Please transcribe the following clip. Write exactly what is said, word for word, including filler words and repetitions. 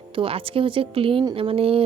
তো আজকে হচ্ছে ক্লিন মানে।